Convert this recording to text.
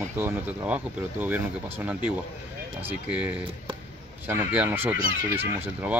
Todo nuestro trabajo, pero todos vieron lo que pasó en Antigua. Así que ya no queda nosotros, nosotros hicimos el trabajo.